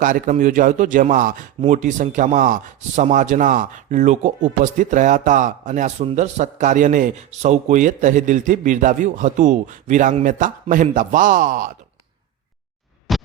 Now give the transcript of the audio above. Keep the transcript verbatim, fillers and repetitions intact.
કાર્યક્રમ યોજાયો હતો, જેમાં મોટી સંખ્યામાં સમાજના લોકો ઉપસ્થિત રહ્યા હતા અને આ સુંદર સત્કાર્યને સૌ કોઈએ તહેદિલથી બિરદાવ્યું હતું. વિરાંગ મહેતા, મહેમદાવાદ.